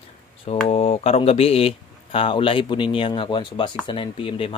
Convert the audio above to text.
So karong gabi ulahi po niya nga kuan, so basig sa 9 PM.